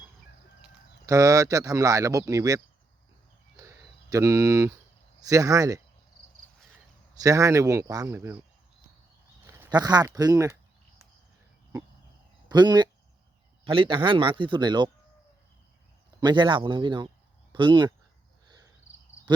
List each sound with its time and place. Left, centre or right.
1.0 s speech: centre
3.6 s a sound: centre
5.2 s speech: centre
7.2 s speech: centre
9.5 s speech: centre
12.5 s speech: centre
16.2 s speech: centre